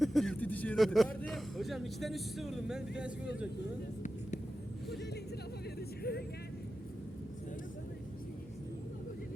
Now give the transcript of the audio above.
Tehdit işe yaradı. Hocam iki tane üst üste vurdum ben. Bir tanesi gol olacaktı. Hocayla itirafa vereceğim.